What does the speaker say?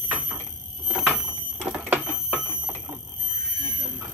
Naik kali.